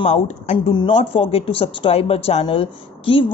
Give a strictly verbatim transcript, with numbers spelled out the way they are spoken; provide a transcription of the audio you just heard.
Out and do not forget to subscribe our channel. Keep